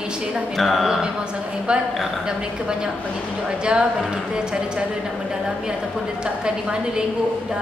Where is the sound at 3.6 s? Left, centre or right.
Centre.